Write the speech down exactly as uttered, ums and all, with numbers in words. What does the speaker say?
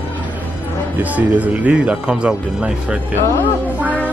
You see, there's a lady that comes out with a knife right there. Oh.